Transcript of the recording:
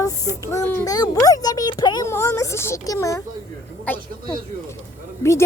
Aslında burada bir param olması şekli mi? Ay. Bir de.